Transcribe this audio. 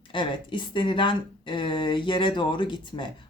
Evet, istenilen yere doğru gitme.